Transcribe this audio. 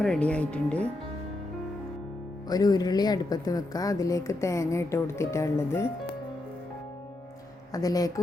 Ready ആയിട്ടുണ്ട്. ഒരു ഉരുളി അടുപ്പത്ത് വെക്കുക. അതിലേക്ക് തേങ്ങ ഇട്ട് കൊടുത്തിട്ടാണുള്ളത്. അതിലേക്ക്